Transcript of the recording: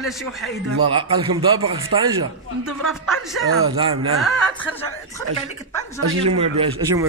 شي وحيده. الله قال لكم دابا في طنجه. مدبره في طنجه. نعم نعم. تخرج عليك الطنجره. اش.